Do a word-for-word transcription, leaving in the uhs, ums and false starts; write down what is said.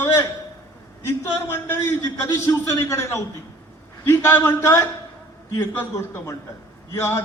नव्हे, इतर मंडळी जी कधी शिवसेनेकडे नव्हती ती काय म्हणतायत? ती एकच गोष्ट म्हणतायत, या.